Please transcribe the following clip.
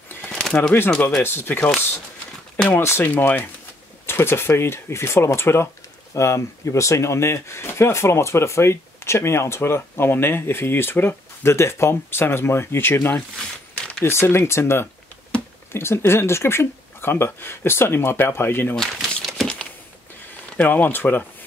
Now the reason I got this is because anyone that's seen my Twitter feed, if you follow my Twitter, you will have seen it on there. If you don't follow my Twitter feed, check me out on Twitter. I'm on there if you use Twitter. The Dethpom, same as my YouTube name. It's linked in the, I think it's in, is it in the description? I can't remember. It's certainly my about page anyway. You know, I'm on Twitter.